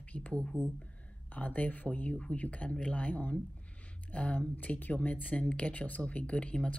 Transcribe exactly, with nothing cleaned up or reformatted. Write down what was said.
People who are there for you, who you can rely on. Um, take your medicine, get yourself a good hematologist.